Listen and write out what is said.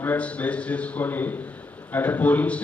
Complaints base చేసుకొని, అంటే polling.